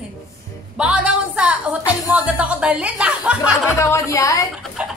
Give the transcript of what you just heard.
Baka naman sa hotel mo agad ako dalhin ah. Grabe naman yan.